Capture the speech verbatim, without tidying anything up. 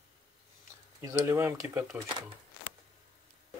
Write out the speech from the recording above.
И заливаем кипяточком.